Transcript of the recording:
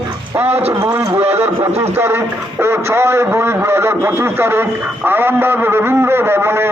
5/2/2025 তারিখ ও 6/2/2025 তারিখ আরামবাগ রবীন্দ্র ভবনে।